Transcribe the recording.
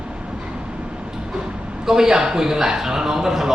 ก็พยายามคุยกันหลายครั้งแล้วน้องก็ทะเลาะ